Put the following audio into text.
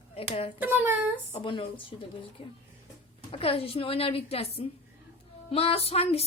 Evet arkadaşlar. Tamam. Abone olun, şurada gözüküyor. Arkadaşlar, şimdi oyunlar yüklensin. Mouse hangisi?